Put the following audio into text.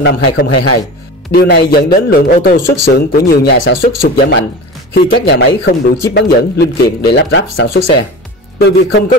Năm 2022. Điều này dẫn đến lượng ô tô xuất xưởng của nhiều nhà sản xuất sụt giảm mạnh khi các nhà máy không đủ chip bán dẫn, linh kiện để lắp ráp sản xuất xe. Từ việc không có